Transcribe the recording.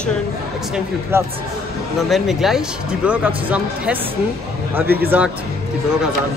Schön, extrem viel Platz. Und dann werden wir gleich die Burger zusammen testen. Weil wie gesagt, die Burger sahen